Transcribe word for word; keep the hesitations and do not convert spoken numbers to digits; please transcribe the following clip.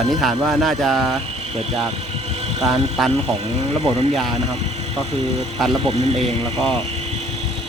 สันนิษฐานว่าน่าจะเกิดจาก การตันของระบบน้ำยานะครับ ก็คือตันระบบนั่นเองแล้วก็